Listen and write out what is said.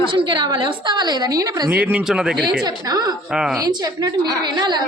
జంక్షన్కి రావాలి. వస్తావా లేదా? నేనే ప్రెసిడెంట్. మీరు నించున్న దగ్గరికి. నేను చెప్పినట్టు మీరు వినాలి.